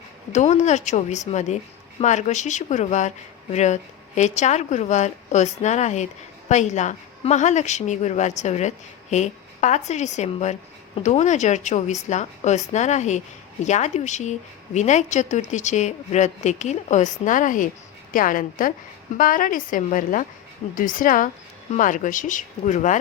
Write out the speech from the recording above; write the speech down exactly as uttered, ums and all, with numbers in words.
दोन हजार चोवीसमध्ये मार्गशीर्ष गुरुवार व्रत हे चार गुरुवार असणार आहेत. पहिला महालक्ष्मी गुरुवारचं व्रत हे पाच डिसेंबर दोन हजार चोवीसला असणार आहे. या दिवशी विनायक चतुर्थीचे व्रत देखील असणार आहे. त्यानंतर बारा डिसेंबरला दुसरा मार्गशीर्ष गुरुवार.